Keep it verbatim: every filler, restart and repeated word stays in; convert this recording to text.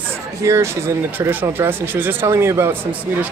Here, she's in the traditional dress, and she was just telling me about some Swedish.